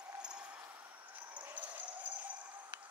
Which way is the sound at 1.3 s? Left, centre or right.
Right.